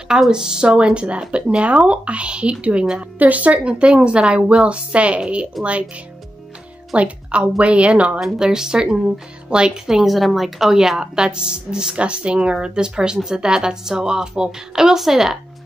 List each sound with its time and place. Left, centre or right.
0.3 s speech: centre
3.2 s a woman's voice: right
3.5 s a woman's voice: right
7.0 s a woman's voice: right
8.4 s a woman's voice: centre